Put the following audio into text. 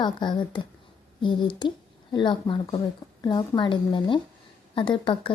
Lock ಆಗುತ್ತೆ. ಈ ರೀತಿ ಲಾಕ್ ಮಾಡ್ಕೋಬೇಕು. ಲಾಕ್ ಮಾಡಿದ ಮೇಲೆ ಅದರ ಪಕ್ಕ.